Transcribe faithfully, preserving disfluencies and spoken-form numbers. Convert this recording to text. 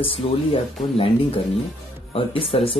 Slowly आपको landing करनी है और इस तरह से।